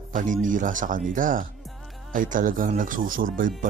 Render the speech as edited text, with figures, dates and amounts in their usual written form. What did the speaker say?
Paninira sa kanila ay talagang nagsusurvive pa.